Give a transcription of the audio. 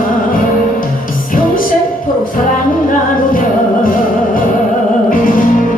평생토록 사랑 나누며.